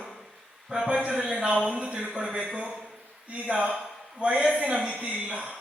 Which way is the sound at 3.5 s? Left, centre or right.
Right.